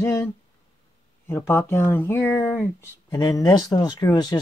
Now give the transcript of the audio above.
In, it'll pop down in here, and then this little screw is just